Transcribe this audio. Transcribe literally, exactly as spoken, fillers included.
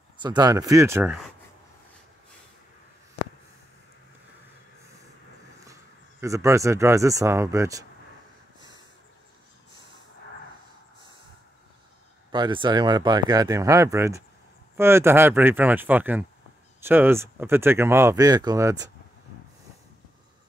Sometime in the future. Because the person that drives this son of a bitch probably decided he wanted to buy a goddamn hybrid, but the hybrid he pretty much fucking chose a particular model vehicle that